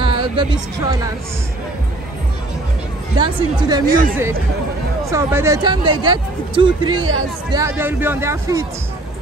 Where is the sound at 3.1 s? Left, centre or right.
Centre.